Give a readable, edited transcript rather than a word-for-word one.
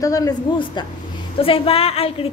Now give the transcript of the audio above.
Todo les gusta. Entonces va al criterio.